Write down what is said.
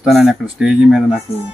చెప్తానని అక్కడ స్టేజీ మీద నాకు.